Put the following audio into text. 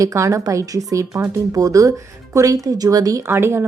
பயிற்சி செயற்பாட்டின் போது குறித்த யுவதி அடையாளம்.